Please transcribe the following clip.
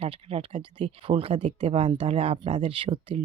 টাটকা টাটকা যদি ফুলকা দেখতে পান তাহলে আপনাদের সত্যি।